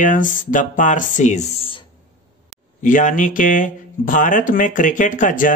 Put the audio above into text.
The Parsis. यानी कि भारत में क्रिकेट का जन्म।